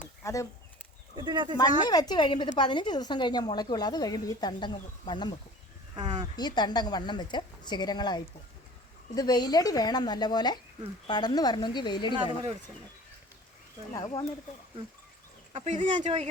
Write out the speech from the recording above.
അത് ഇതിനകത്ത് മണ്ണി വെച്ച് കഴിയുമ്പോൾ ഇത് 15 ദിവസം കഴിഞ്ഞാൽ മുളയ്ക്കുള്ളൂ. അത് കഴിയുമ്പോൾ ഈ തണ്ടങ്ങ് വണ്ണം വെക്കും. ഈ തണ്ടങ്ങ് വണ്ണം വെച്ച് ശിഖരങ്ങളായി പോകും. ഇത് വെയിലടി വേണം നല്ലപോലെ പടന്ന് വരണമെങ്കിൽ വെയിലടി വേണം. അതുകൂടെ പിടിച്ചോ. അല്ല, അത് പോകുന്നെടുത്ത്. അപ്പൊ ഇത് ഞാൻ ചോദിക്കട്ടെ.